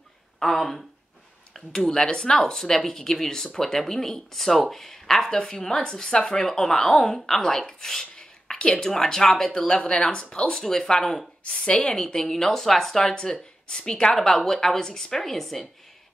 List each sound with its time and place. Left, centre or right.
0.4 s speech: centre
8.5 s speech: left; by 15.6 s centre